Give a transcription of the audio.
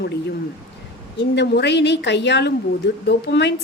முடியும். இந்த முறையினை கையாளும் போது டோபமைன்.